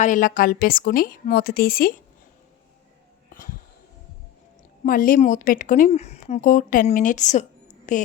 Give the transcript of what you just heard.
ఇలా కలిపేసుకుని మూత తీసి మళ్ళీ మూత పెట్టుకుని ఇంకో 10 మినిట్స్.